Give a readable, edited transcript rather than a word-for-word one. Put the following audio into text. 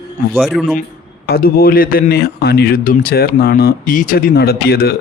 വരുണും അതുപോലെ തന്നെ അനിരുദ്ധും ചേർന്നാണ് ഈ ചതി നടത്തിയത്.